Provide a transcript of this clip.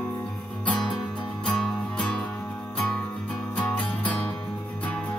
(no speech)